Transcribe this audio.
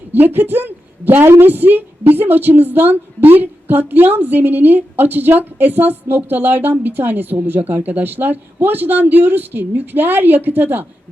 Yakıtın gelmesi bizim açımızdan bir katliam zeminini açacak esas noktalardan bir tanesi olacak arkadaşlar. Bu açıdan diyoruz ki nükleer yakıta da